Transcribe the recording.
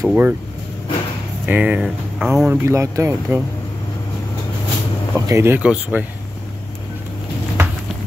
For work, and I don't want to be locked out, bro. Okay, there goes Sway.